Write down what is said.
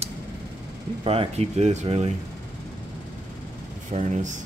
You can probably keep this, really. The furnace.